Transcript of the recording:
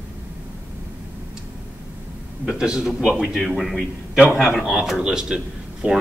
But this is what we do when we don't have an author listed for an